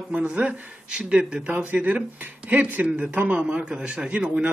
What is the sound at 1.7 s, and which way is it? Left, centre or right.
A man's voice, right.